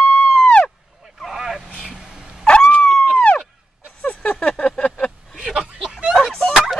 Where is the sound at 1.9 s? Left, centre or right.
Right.